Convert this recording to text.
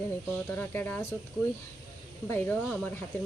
তোরা কেডা আসত কই বাইর আমার হাতের।